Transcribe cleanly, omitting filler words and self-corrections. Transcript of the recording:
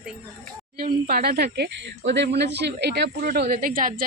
যেমন পাড়া থাকে ওদের মনে হচ্ছে এটা পুরোটা ওদের, দেখ যার যার।